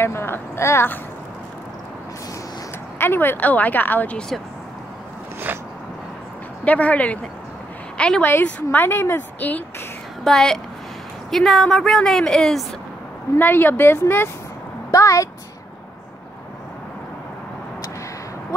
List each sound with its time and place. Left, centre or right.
0.0 s a sound: left
3.0 s speech: left
6.6 s speech: left
8.2 s a woman's voice: left
10.2 s a woman's voice: centre
13.4 s a woman's voice: left
14.9 s a woman's voice: left